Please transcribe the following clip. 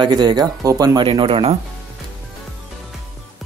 ಆಗಿದೆ. ಈಗ ಓಪನ್ ಮಾಡಿ ನೋಡೋಣ.